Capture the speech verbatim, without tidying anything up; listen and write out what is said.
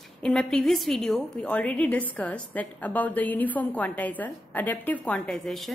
In my previous video, we already discussed that about the uniform quantizer, adaptive quantization.